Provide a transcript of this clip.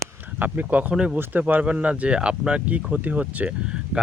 আপনি কখনোই বুঝতে পারবেন না যে আপনার কি ক্ষতি হচ্ছে।